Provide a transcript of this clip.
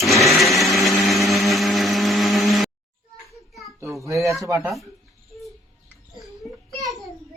তো হয়ে গেছে বাটা।